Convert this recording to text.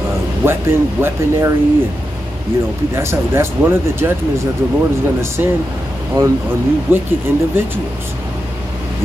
Weaponry, and you know, that's one of the judgments that the Lord is going to send on you wicked individuals.